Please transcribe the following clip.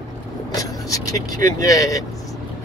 Just kick you in your ass.